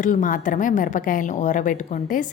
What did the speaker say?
మాత్రమే మిరపకాయలను ఊరబెట్టుకుంటే.